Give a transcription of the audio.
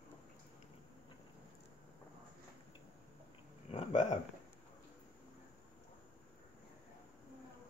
Not bad.